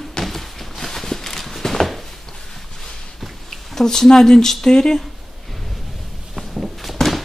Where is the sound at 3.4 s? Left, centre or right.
Centre.